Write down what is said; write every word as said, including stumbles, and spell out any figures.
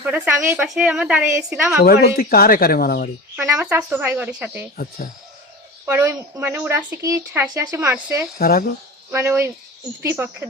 পরে হচ্ছে আমি এই পাশে আমার দাঁড়িয়েছিলাম। সবাই বলতে কারে কারে মারামারি? মানে আমার চাচাতো ভাই ঘরের সাথে। আচ্ছা। পরে ওই মানে ওরা আসে কি ঠাসি আসে মারছে। কারা গো? মানে ওই বিপক্ষের।